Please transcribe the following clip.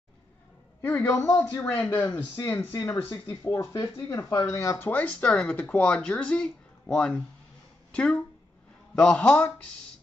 Here we go, multi-random CNC number 6450. Gonna fire everything off twice, starting with the quad jersey. 1, 2. The Hawks.